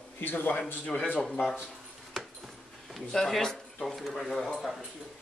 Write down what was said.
He's going to go ahead and just do his open box. So here's. Don't forget about your other helicopters too.